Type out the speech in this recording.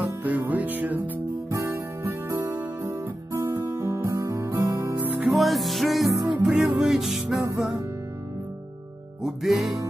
И вычет. Сквозь жизнь привычного убей.